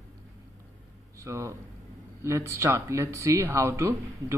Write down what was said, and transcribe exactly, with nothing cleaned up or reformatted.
So let's start. Let's see how to do.